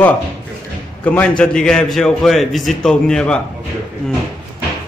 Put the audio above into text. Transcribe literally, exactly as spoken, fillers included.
ꯀꯃꯥꯏꯅ ꯆꯠꯂꯤꯒꯦ ꯍꯥꯏꯕꯁꯦ ꯑꯩꯈꯣꯏ ꯚꯤꯖꯤꯠ ꯇꯧꯕꯅꯦꯕ। ꯎꯝ।